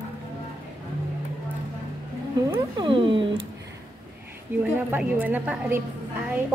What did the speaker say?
Gimana Pak? Gimana Pak? Rib eye.